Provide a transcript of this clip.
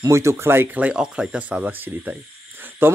Muitu khlai khlai okhlai ta sajak sidi tai.